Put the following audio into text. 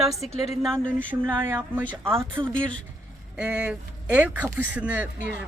Lastiklerinden dönüşümler yapmış, atıl bir ev kapısını bir